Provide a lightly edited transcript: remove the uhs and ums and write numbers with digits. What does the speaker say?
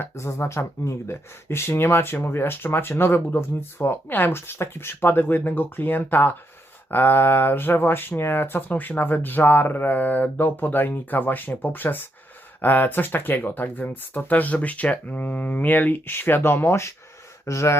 Zaznaczam nigdy. Jeśli nie macie, mówię, jeszcze macie nowe budownictwo. Miałem już też taki przypadek u jednego klienta, że właśnie cofnął się nawet żar do podajnika właśnie poprzez coś takiego, tak więc to też żebyście mieli świadomość, że